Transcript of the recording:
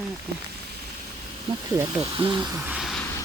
ากนะ มะเขือดกมากเลย